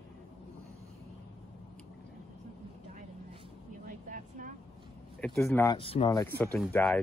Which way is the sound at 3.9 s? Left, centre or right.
Right.